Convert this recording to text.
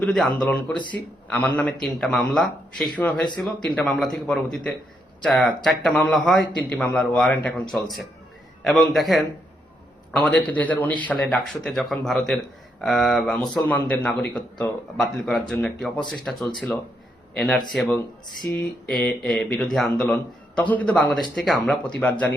বিরোধী আন্দোলন করেছি। আমার নামে 3টা মামলা সেই সময় হয়েছিল। 3টা মামলা থেকে পরবর্তীতে 4টা মামলা হয়, 3টি মামলার ওয়ারেন্ট এখন চলছে। এবং দেখেন, আমাদেরকে 2019 সালে ডাকসুতে যখন ভারতের মুসলমানদের নাগরিকত্ব বাতিল করার জন্য একটি অপচেষ্টা চলছিল, এনআরসি এবং সিএএ বিরোধী আন্দোলন, তখন কিন্তু বাংলাদেশ থেকে আমরা প্রতিবাদ জানিয়ে।